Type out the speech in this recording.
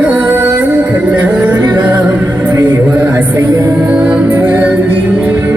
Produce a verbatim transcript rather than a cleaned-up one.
านขนานนามให้ว่าสยามเมืองยิ้ม